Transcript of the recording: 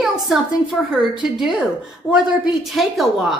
Something for her to do, whether it be take a walk.